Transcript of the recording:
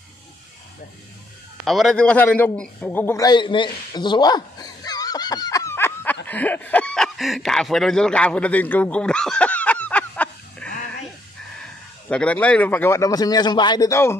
Apa rin tiwasa rin dog kukup ni Joshua. Kapoy na Joshua, kapoy na din kukup na. Sa kanaklay, pagawa naman si Mia sa bahay dito.